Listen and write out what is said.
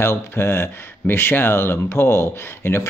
Help Michelle and Paul in a